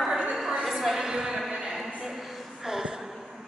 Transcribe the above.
Part of the course you want to do in a minute. Sit. Hold.